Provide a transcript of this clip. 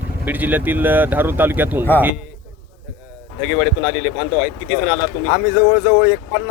बीड जिल्ह्यातील धारूर तालुक्यातून हे ढगेवाड्यातून आलेले बांधव आहेत. किती जण आला तुम्ही? आम्ही जवळजवळ एक 50.